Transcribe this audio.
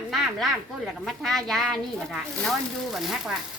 น้ำล้างก้นแล้วก็มาทายานี่แล้วก็นอนอยู่บัดนี้ฮักว่า